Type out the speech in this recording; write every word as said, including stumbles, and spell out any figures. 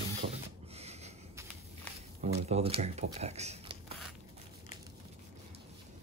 With all the Dragon Ball packs.